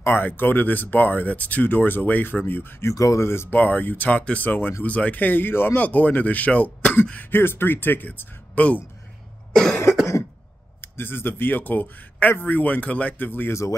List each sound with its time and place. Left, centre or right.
0.0 s speech: left
2.9 s speech: left
3.2 s speech: left
3.5 s speech: left
5.8 s speech: left
7.2 s speech: left
8.5 s speech: left
9.5 s cough: centre
10.8 s speech: left
13.5 s speech: left